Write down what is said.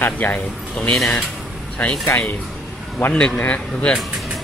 หาดใหญ่ตรงนี้นะฮะใช้ไก่ วันหนึ่งนะฮะเพื่อนๆ